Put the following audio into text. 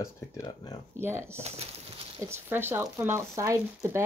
Just picked it up now. Yes. It's fresh out from outside the bag.